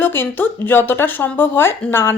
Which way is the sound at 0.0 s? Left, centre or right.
Left.